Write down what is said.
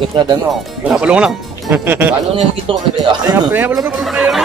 Kita dengar. Nak palung lah. Palung ni lagi teruk dia. Tanya palung tu, palung.